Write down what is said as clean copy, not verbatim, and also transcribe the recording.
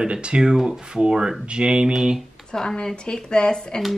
To 2 for Jamie. So I'm going to take this and